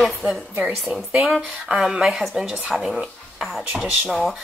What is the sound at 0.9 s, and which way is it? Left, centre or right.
Speech, right.